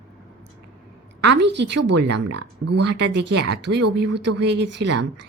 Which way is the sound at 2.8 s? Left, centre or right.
Right.